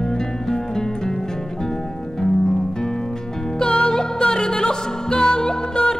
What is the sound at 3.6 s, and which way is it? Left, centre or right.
Music, left.